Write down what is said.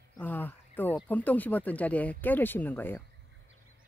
또 봄동 심었던 자리에 깨를 심는 거예요.